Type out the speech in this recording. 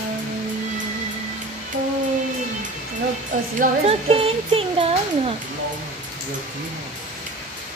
Txoj kev txij nkawm no.